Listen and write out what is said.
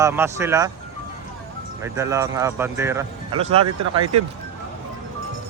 Mass sila. May dalang bandera. Halos lahat dito nakaitim.